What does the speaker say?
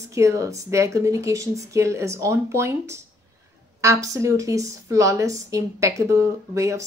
Skills, their communication skill is on point, absolutely flawless, impeccable way of